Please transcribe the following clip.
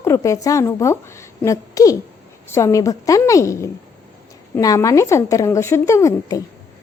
कृपेचा अनुभव नक्की स्वामी भक्तांना येईल. नामानेच अंतरंग शुद्ध बनते.